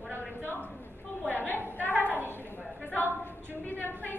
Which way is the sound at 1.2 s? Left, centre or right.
Left.